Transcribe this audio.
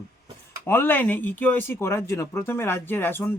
অনলাইনে ইকেওয়াইসি করার জন্য প্রথমে রাজ্যের রেশন।